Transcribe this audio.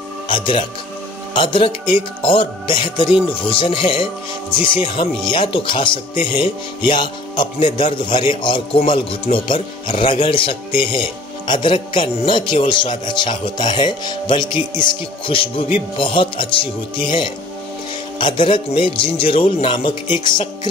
अदरक। अदरक एक और बेहतरीन भोजन है जिसे हम या तो खा सकते हैं या अपने दर्द भरे और कोमल घुटनों पर रगड़ सकते हैं। अदरक का न केवल स्वाद अच्छा होता है बल्कि इसकी खुशबू भी बहुत अच्छी होती है। अदरक में जिंजरोल नामक एक सक्रिय